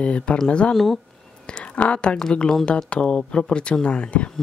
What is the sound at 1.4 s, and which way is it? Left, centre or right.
Speech, centre.